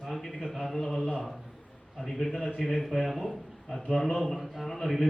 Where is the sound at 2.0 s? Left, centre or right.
Centre.